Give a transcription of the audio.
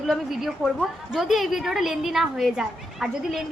আমি ভিডিও করব, যদি এই ভিডিওটা লেন্দি না হয়ে যায়। আর যদি লেন্দি